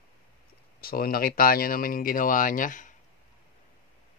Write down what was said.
So nakita nyo naman yung ginawa niya.